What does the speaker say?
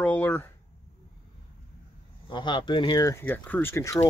I'll hop in here. You got cruise control.